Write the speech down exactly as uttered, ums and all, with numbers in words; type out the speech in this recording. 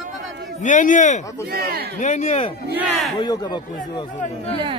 Nienie nienie, boyoka bakonzi bazoloba.